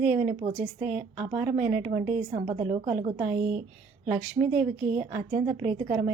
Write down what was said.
దేవిని పూజిస్తే అపారమైనటువంటి సంపదలు కలుగుతాయి. లక్ష్మీదేవికి అత్యంత ప్రీతికరమైన.